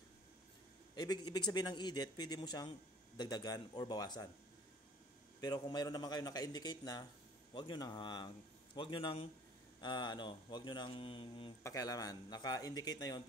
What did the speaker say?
Ibig sabihin ng edit, pwede mo siyang dagdagan or bawasan. Pero kung mayroon naman kayo naka-indicate na, wag niyo nang pakialaman. Naka-indicate na 'yon.